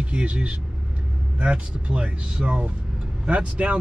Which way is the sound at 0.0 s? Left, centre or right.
Right.